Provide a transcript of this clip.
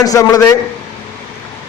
നമ്മളിത്.